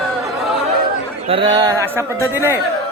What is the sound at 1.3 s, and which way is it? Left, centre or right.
A man's voice, centre.